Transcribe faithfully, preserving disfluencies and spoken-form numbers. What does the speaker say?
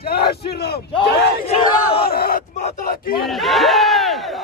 Jai Shri Ram, Jai Shri Ram, Bharat Mata key.